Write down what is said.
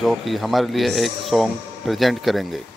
जो कि हमारे लिए एक सॉन्ग प्रेजेंट करेंगे।